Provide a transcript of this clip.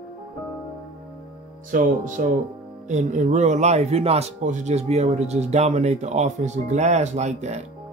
So in real life, you're not supposed to just be able to just dominate the offensive glass like that.